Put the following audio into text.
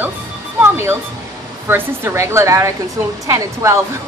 Small meals versus the regular that I consume 10 and 12.